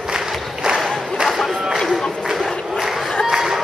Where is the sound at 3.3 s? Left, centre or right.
Centre.